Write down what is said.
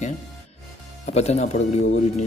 அப்போ தான் நான் போடக்கூடிய ஒவ்வொரு.